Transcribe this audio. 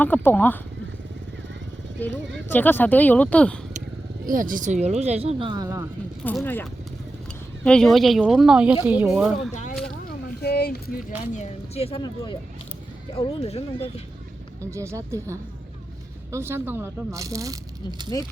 Cái bông nó. Chỉ có sao tới vô lúc tư. Giờ chỉ sử dụng lúc này nó là. Giờ vô lúc nào giờ thì vô. Chia sao từ hả? Lúc sáng tông là trong nó chứ.